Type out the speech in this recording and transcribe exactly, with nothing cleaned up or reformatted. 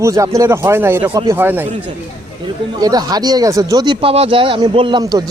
বুঝে আপনার এটা হয় নাই, এটা কপি হয় নাই, এটা হারিয়ে গেছে। যদি পাওয়া যায়, আমি বললাম তো।